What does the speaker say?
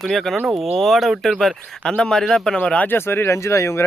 துணியாக்கணும்னு ஓட விட்டு இருப்பார். அந்த மாதிரி தான் இப்போ நம்ம ராஜேஸ்வரி ரஞ்சிதா இவங்க.